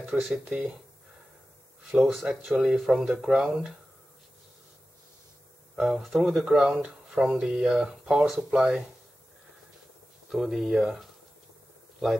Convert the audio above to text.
Electricity flows actually from the ground, through the ground, from the power supply to the light.